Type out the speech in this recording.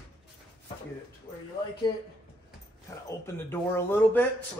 Get it to where you like it. Kind of open the door a little bit so